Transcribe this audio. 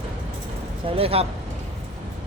ใส่เลยครับ